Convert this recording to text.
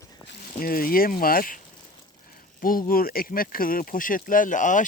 Yem var. Bulgur, ekmek kırığı poşetlerle ağaç.